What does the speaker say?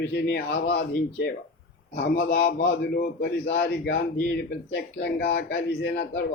ఋషిని ఆరాధించేవారు. అహ్మదాబాదులో తొలిసారి గాంధీని ప్రత్యక్షంగా కలిసిన తరువాత.